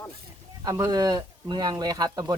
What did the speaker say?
อำเภอเมืองเลยครับตำบล